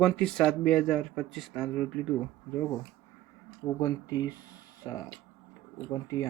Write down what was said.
29/7/2025ના રોજ લીધું. જો, 29/7, 29.